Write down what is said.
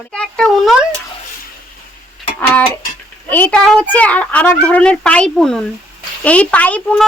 এটা একটা উনুন, আর এটা হচ্ছে আর এক ধরনের পাইপ উনুন। এই পাইপ উনুন।